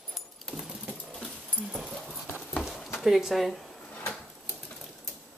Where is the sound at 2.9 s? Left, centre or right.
Centre.